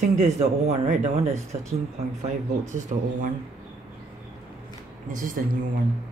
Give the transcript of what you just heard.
Think this is the old one, right? The one that's 13.5 volts is the old one. This is the new one.